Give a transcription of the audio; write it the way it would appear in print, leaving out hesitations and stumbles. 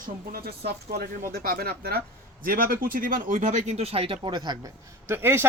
সম্পূর্ণ হচ্ছে সফট কোয়ালিটির মধ্যে পাবেন আপনারা, যেভাবে কুচি দিবেন ওইভাবে কিন্তু শাড়িটা পরে থাকবে। তো এই।